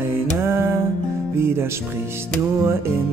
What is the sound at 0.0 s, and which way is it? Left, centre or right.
Mantra, right.